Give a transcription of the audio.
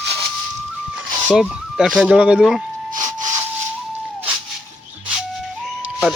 সব একসাথে জোড়া করে দেবো। আর।